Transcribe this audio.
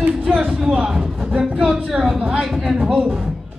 Joshua, the culture of height and hope.